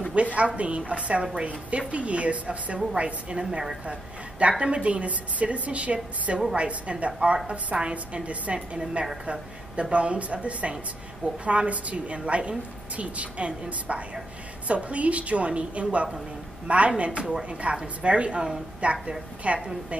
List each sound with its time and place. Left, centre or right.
0.1 s a woman's voice: right
8.5 s a woman's voice: right